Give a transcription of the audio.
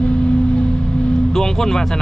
ดวงคนวาสนา